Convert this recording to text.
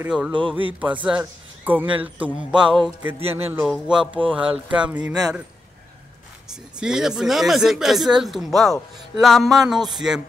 Lo vi pasar con el tumbao que tienen los guapos al caminar. Sí, pues nada más ese es el tumbao. La mano siempre.